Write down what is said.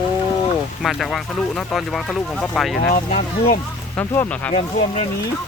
มาจากวังทะลุเนาะตอนอยู่วังทะลุผมก็ไปอยู่นะ น้ำท่วม น้ำท่วมเหรอครับ น้ำท่วมแล้วนี้